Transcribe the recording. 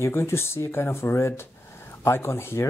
You're going to see a kind of red icon here.